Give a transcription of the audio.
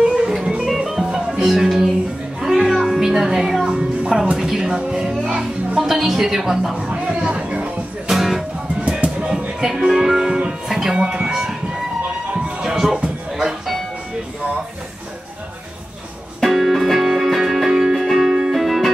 一緒にみんなでコラボできるなんて本当に生きててよかったってさっき思ってました。行きましょう。はい、いきます。